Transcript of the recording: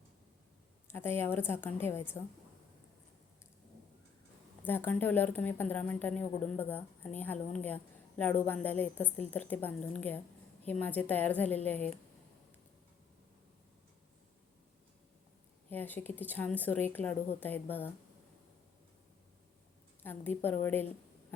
आता यावर झाकण ठेवायचं. झाकण ठेवल्यावर तुम्ही 15 मिनिटांनी उघडून बघा आणि हलवून घ्या. लाडू बांधायला येत असतील तर ते बांधून घ्या. हे माझे तयार झालेले आहेत. हे असे किती छान सुरेख लाडू होत आहेत बघा. अगदी परवडेल.